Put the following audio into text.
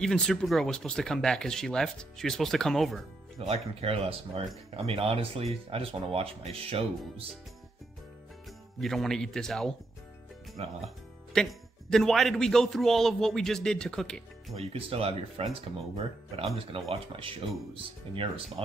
Even Supergirl was supposed to come back as she left. She was supposed to come over. Well, I can care less, Mark. I mean, honestly, I just want to watch my shows. You don't want to eat this owl? Nah. Then why did we go through all of what we just did to cook it? Well, you could still have your friends come over, but I'm just going to watch my shows, and you're responsible.